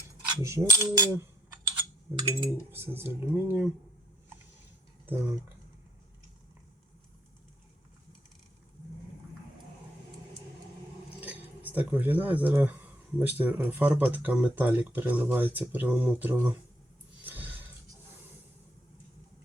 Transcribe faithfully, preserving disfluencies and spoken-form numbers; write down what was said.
Живлення. Алюміній, все з алюмінієм. Так. Ось так виглядає. Зараз, бачите, фарба така металік переливається, перламутрова.